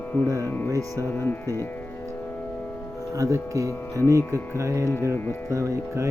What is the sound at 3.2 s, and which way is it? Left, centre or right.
Speech, right.